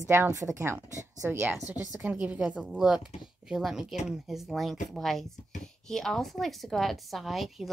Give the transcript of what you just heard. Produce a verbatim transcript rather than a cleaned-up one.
Down for the count. So yeah, so just to kind of give you guys a look, if you'll let me get him his lengthwise. He also likes to go outside. He